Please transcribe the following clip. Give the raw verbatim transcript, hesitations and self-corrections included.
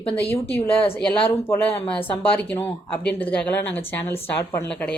இப்போ இந்த யூடியூப்பில் எல்லாரும் போல் நம்ம சம்பாதிக்கணும் அப்படின்றதுக்காகலாம் நாங்கள் சேனல் ஸ்டார்ட் பண்ணல கிடையாது.